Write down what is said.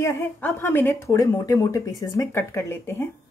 है। अब हम इन्हें थोड़े मोटे मोटे पीसेस में कट कर लेते हैं।